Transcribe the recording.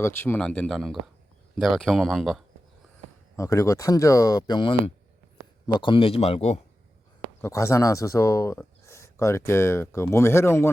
치면 안 된다는 거. 내가 경험한 거. 그리고 탄저병은 뭐 겁내지 말고, 그 과산화수소가 이렇게 그 몸에 해로운 건.